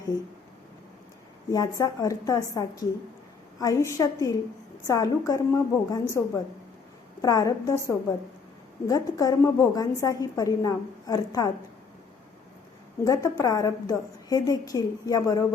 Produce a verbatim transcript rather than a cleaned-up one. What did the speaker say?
आहे. याचा अर्थ असा की आयुष्यातील चालू कर्मभोगांसोबत, प्रारब्धासोबत गतकर्मभोगांचाही परिणाम अर्थात गतप्रारब्ध हे देखील याबरोबर.